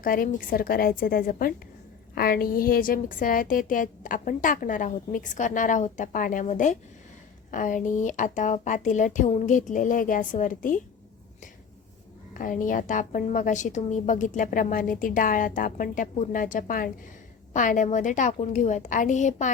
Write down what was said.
प्रकारे मिक्सर करायचं त्याचं पण. आणि हे जे मिक्सर आहे ते त्यात आपण टाकणार आहोत, मिक्स करणार आहोत त्या पाण्यामध्ये. आणि आता पातेलं ठेवून घेतलेलं आहे गॅसवरती. आणि आता आपण मगाशी तुम्ही बघितल्याप्रमाणे ती डाळ आता आपण त्या पुरणाच्या पाण्यामध्ये टाकून घेऊयात. आणि हे